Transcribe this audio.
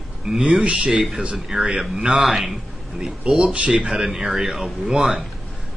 New shape has an area of 9, and the old shape had an area of 1.